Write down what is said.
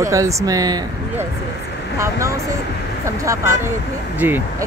Hotels में। Yes, भावनाओं से समझा पा रहे थे। जी।